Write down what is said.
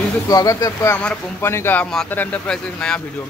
फिर से स्वागत है आपका हमारा कंपनी का माता एंटरप्राइज एक नया वीडियो।